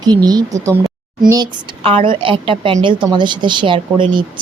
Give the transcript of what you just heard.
ঢুকিনি। তো তোমরা নেক্সট আরও একটা প্যান্ডেল তোমাদের সাথে শেয়ার করে নিচ্ছি।